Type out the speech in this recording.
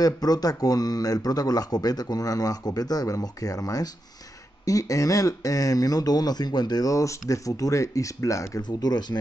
Prota con la escopeta, con una nueva escopeta, veremos qué arma es. Y en el minuto 1:52, The Future is Black, el futuro es negro.